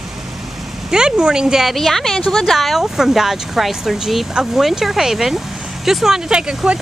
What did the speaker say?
Good morning, Debbie. I'm Angela Dial from Dodge Chrysler Jeep of Winter Haven. Just wanted to take a quick